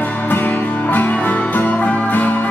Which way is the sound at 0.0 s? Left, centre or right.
Left.